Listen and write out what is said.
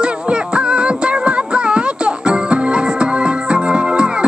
If you're under my blanket.